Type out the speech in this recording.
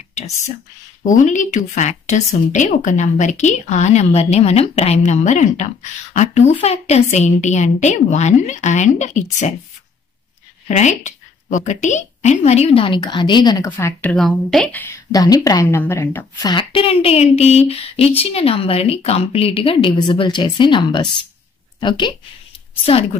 Factors. Only two factors ఉంటే ఒక నంబర్కి ఆ నంబర్నే మనం ప్రైమ్ నంబర్ అంటాం. ఆ టూ ఫ్యాక్టర్స్ ఏంటి అంటే 1 and it self, right? ఒకటి అండ్ మరియు దానికి అదే గనక ఫ్యాక్టర్గా ఉంటే దాన్ని ప్రైమ్ నంబర్ అంటాం. ఫ్యాక్టర్ అంటే ఏంటి? ఇచ్చిన నంబర్ని కంప్లీట్గా డివిజిబుల్ చేసే numbers. Okay, so అది.